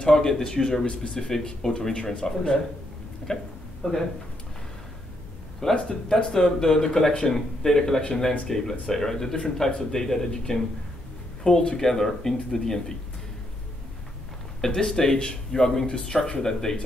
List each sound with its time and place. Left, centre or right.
0.0 s speech: centre
5.6 s speech: centre
14.6 s speech: centre